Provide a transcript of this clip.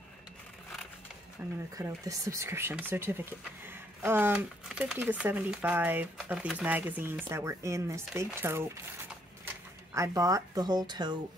I'm going to cut out this subscription certificate. 50 to 75 of these magazines that were in this big tote. I bought the whole tote.